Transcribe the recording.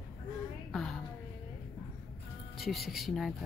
269.